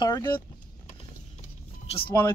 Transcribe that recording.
Target. Just wanted